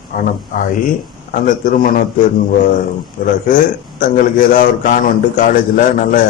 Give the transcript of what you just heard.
ஆகி அந்த திருமணத்தின் பிறகு தங்களுக்கு ஏதாவது ஒரு கான்வென்ட் காலேஜில் நல்ல